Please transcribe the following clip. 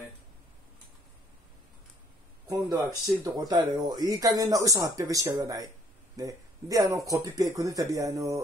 今度はきちんと答えるよ。いい加減な嘘800しか言わない。ね。で、コピペ、この度。